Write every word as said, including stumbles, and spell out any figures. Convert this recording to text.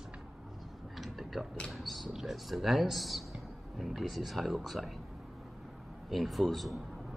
And take out the lens. So that's the lens, and this is how it looks like in full zoom.